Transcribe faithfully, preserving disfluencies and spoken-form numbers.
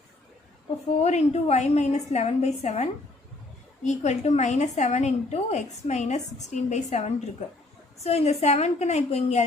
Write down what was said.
இப்போ four into y minus eleven by seven equal to minus seven into x minus sixteen by seven இருக்குது. So இந்த செவனுக்கு நான் இப்போ இங்கே.